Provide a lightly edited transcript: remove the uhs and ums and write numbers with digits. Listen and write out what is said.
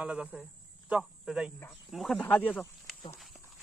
আছে। চ যাই, মুখে ঢাকা দিয়ে চ।